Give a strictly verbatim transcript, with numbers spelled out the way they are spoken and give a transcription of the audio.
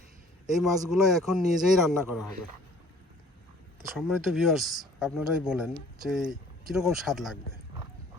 এই মাছগুলো এখন নিয়ে যাই রান্না করা হবে। তো সম্মানিত ভিউয়ার্স, আপনারাই বলেন যে কীরকম স্বাদ লাগবে।